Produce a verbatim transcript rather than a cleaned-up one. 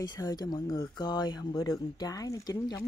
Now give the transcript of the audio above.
Sơ cho mọi người coi, hôm bữa được trái nó chín giống.